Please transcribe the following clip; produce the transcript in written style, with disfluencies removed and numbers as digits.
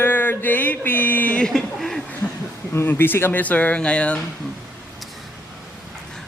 Sir JP. Busy kami, sir, ngayon.